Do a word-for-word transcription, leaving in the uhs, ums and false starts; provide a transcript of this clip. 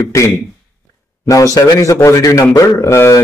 fifteen. Now seven is a positive number. Uh,